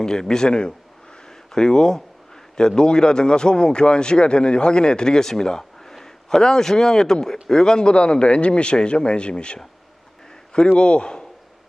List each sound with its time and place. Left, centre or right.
0.0 s a man's voice: left
10.8 s a man's voice: left